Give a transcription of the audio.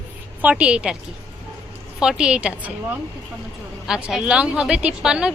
48 আর কি, 48 আছে। আচ্ছা, লং হবে 53।